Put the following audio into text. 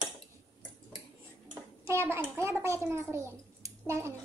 Kaya ba payat yung mga Korean? Dahil ano,